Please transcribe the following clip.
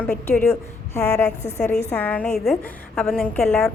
പറ്റിയൊരു hair accessories ആണ് ഇത്. അപ്പോൾ നിങ്ങൾക്ക് എല്ലാവർക്കും.